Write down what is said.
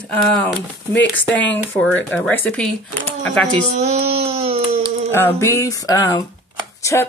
mix thing for a recipe. I got these beef chuck.